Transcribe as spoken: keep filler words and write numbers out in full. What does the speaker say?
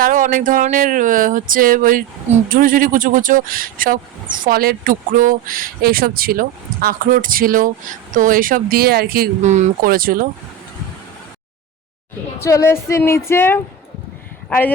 আরও অনেক ধরনের হচ্ছে ওই ঝুড়ি ঝুড়ি কুচো কুচো সব ফলের টুকরো এইসব ছিল, আখরোট ছিল, তো এইসব দিয়ে আর কি করেছিল। চলে এসছি নিচে। আর।